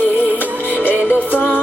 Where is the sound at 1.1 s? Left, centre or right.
Left.